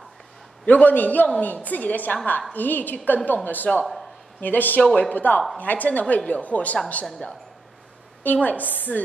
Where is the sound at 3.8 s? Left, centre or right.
Centre.